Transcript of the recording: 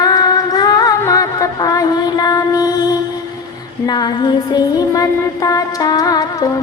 घामात पाहिला मी. नाही श्रीमंताच्या तो.